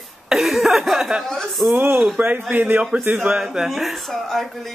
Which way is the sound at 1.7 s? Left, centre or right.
Right.